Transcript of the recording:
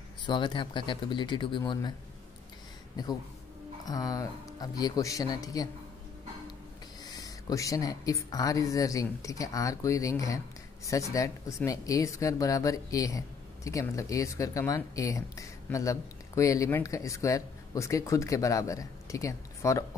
स्वागत है आपका capability to be more में। देखो अब ये क्वेश्चन है, ठीक है। क्वेश्चन है if R is a ring, ठीक है, आर कोई रिंग है सच that उसमें ए स्क्वायर बराबर ए है, ठीक है, मतलब ए स्क्वायर का मान ए है, मतलब कोई एलिमेंट का स्क्वायर उसके खुद के बराबर है, ठीक है। फॉर।